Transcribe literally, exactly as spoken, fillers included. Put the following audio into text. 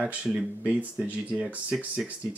Actually beats the G T X six sixty.